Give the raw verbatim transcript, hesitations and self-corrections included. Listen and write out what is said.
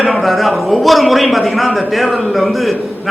என்ன பண்றாரு, அவர் ஒவ்வொரு முறையும் பார்த்தீங்கன்னா அந்த தேர்தலில் வந்து.